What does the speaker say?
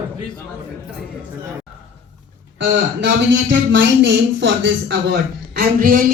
Nominated my name for this award. I'm really